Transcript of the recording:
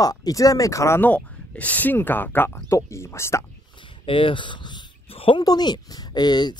1代目からの進化がと言いました。本当に、